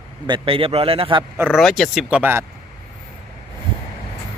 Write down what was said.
แบตไปเรียบร้อยแล้วนะครับ 170 กว่าบาท